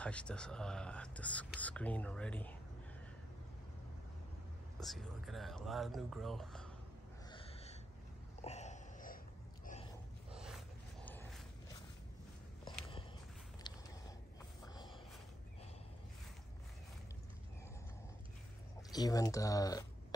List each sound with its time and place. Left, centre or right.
0.0 s speech: centre
4.7 s speech: centre
7.2 s gasp: centre
8.4 s a sound: left
10.3 s a sound: centre
11.1 s wild animals: centre
13.7 s a sound: centre
14.6 s snort: centre
18.9 s speech: centre